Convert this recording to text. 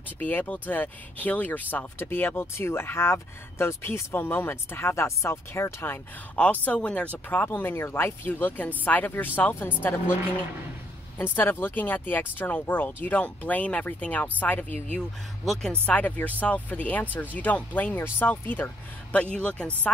To be able to heal yourself, to be able to have those peaceful moments, to have that self-care time. Also, when there's a problem in your life, you look inside of yourself instead of looking at the external world. You don't blame everything outside of you. You look inside of yourself for the answers. You don't blame yourself either, but you look inside.